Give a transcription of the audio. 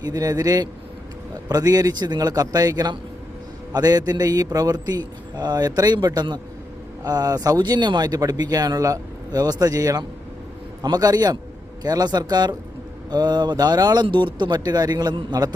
ഇതിനെതിരെ പ്രതികരിച്ച് നിങ്ങൾ കത്തയക്കണം. അദ്ദേഹത്തിന്റെ ഈ പ്രവൃത്തി എത്രയും പെട്ടെന്ന് സൗജന്യമായിട്ട് പഠിപ്പിക്കാനുള്ള വ്യവസ്ഥ ചെയ്യണം. നമുക്കറിയാം, കേരള സർക്കാർ ധാരാളം ധൂർത്ത് മറ്റു കാര്യങ്ങളും നടത്തുന്നു.